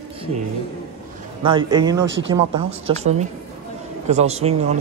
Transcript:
Shit. Now, and you know she came out the house just for me? Because I was swinging on the